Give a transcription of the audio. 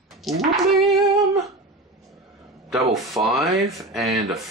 Whoop-bam! Double 5 and a